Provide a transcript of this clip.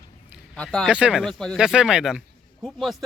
आता कसं आहे मैदान? कसं आहे मैदान? खूप मस्त.